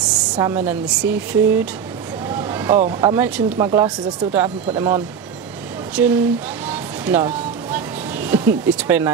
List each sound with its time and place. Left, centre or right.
0.4 s speech: centre
2.2 s a sound: centre
3.0 s speech: centre
6.7 s music: centre